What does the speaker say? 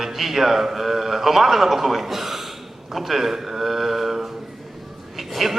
Дія громади на Буковині бути гідним.